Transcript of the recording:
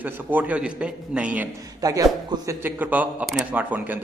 पे सपोर्ट है और जिस पे नहीं है, ताकि आप खुद से चेक कर पाओ अपने स्मार्टफोन के अंदर।